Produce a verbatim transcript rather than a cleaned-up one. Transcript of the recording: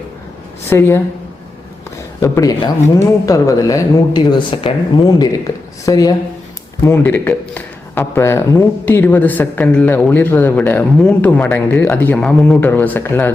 சரியா? எப்படின்னா முந்நூற்றறுபதில் நூற்றி இருபது செகண்ட் மூன்று இருக்குது. சரியா? மூன்று இருக்குது. அப்போ நூற்றி இருபது செகண்டில் ஒளிர்றதை விட மூன்று மடங்கு அதிகமாக முந்நூற்றி அறுபது செகண்டில்.